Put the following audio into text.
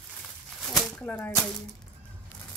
और कलर आएगा ये।